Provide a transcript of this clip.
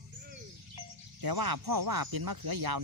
แต่ว่าพ่อว่าเป็นมะเขือยาว